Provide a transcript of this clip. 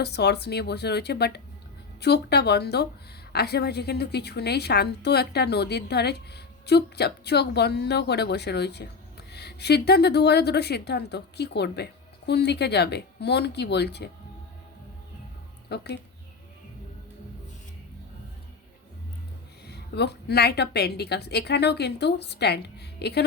সর্স নিয়ে বসে রয়েছে, বাট চোখটা বন্ধ, আশেপাশে কিন্তু কিছু নেই, শান্ত একটা নদীর ধারে চুপচাপ চোখ বন্ধ করে বসে রয়েছে। সিদ্ধান্ত, দু হাতে দুটো সিদ্ধান্ত, কি করবে, কোন দিকে যাবে, মন কি বলছে। ওকে, এবং night of pentacles, এখানেও কিন্তু স্ট্যান্ড, এখানে।